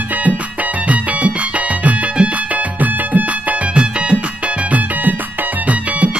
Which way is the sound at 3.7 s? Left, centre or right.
Right.